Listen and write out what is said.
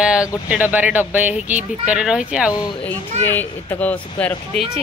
ଗୋଟେ ଡବାରେ ଡବେ ହେଇକି ଭିତରେ ରହିଛି, ଆଉ ଏଇଥିରେ ଏତକ ଶୁଖୁଆ ରଖିଦେଇଛି।